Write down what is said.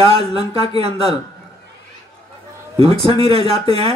आज लंका के अंदर विभीषण ही रह जाते हैं।